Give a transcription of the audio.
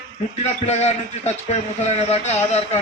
పుట్టిన పిల్లగాడి నుంచి చచ్చిపోయే ముసలైన దాకా ఆధార్ కార్డు.